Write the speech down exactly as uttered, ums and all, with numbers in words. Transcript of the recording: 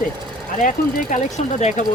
আর এখন যে কালেকশনটা দেখাবো।